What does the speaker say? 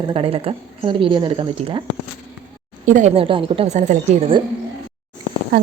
കടയിലൊക്കെ. അതുകൊണ്ട് വീഡിയോ ഒന്നും എടുക്കാൻ പറ്റിയില്ല. ഇതായിരുന്നു കേട്ടോ അനിക്കുട്ട അവസാനം സെലക്ട് ചെയ്തത്.